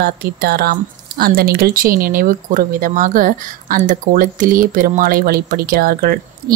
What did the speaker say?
பிரார்த்தித்தாராம். அந்த நிகழ்ச்சியை நினைவு கூறும் விதமாக அந்த கோலத்திலேயே பெருமாளை வழிபடுகிறார்கள்.